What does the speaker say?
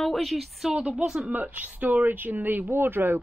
As you saw, there wasn't much storage in the wardrobe.